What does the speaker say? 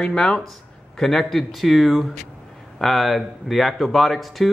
Mounts connected to the Actobotics 2